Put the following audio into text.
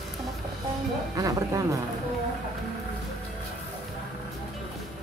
Anak pertama. Anak pertama.